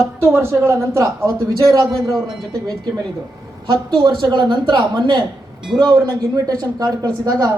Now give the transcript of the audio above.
10 ವರ್ಷಗಳ ನಂತರ ಅವತ್ತು ವಿಜಯ ರಾಘವೇಂದ್ರ ಅವರು ನನ್ನ ಜೊತೆಗೆ ವೇದಿಕೆ ಮೇಲಿದ್ದರು. 10 ವರ್ಷಗಳ ನಂತರ ಮೊನ್ನೆ ಗುರು ಅವರು ನಂಗೆ ಇನ್ವಿಟೇಷನ್ ಕಾರ್ಡ್ ಕಳಿಸಿದಾಗ.